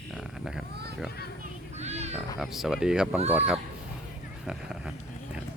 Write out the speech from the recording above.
นะครับก็ ครับสวัสดีครับบังกอดครับ